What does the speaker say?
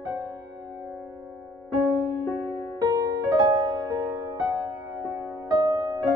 (no speech)